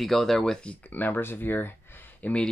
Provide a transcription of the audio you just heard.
You go there with members of your immediate.